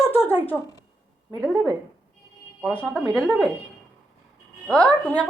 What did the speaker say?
চ যাই চ। মেডেল দেবে পড়াশোনাতে, মেডেল দেবে। ও তুমি।